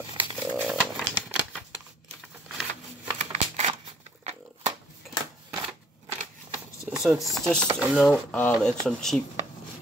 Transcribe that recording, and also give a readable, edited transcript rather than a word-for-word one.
So it's just a note. It's from Cheap.